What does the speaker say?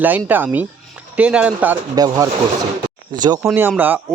লাইনটা আমি 10 RM তার ব্যবহার করছি। যখনই আমরা